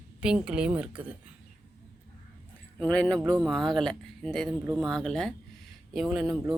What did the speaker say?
பிங்க்லேயும் இருக்குது. இவங்களும் இன்னும் ப்ளூம் ஆகலை. இந்த இதுவும் ப்ளூம் ஆகலை. இவங்களும் இன்னும் ப்ளூம்.